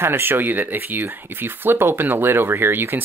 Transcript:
Kind of show you that if you flip open the lid over here, you can